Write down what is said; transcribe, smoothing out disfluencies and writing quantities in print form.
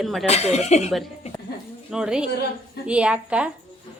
ಮಾಡ್ಯಾಳ ತೋರಿಸ್ತೀನಿ ಬರ್ರಿ. ನೋಡ್ರಿ, ಈ ಅಕ್ಕ.